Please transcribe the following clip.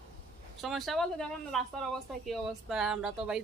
সমস্যা বলতে দেখেন রাস্তার অবস্থা কি অবস্থা, আমরা তো ভাই।